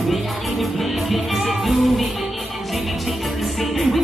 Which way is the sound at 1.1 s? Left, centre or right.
Centre.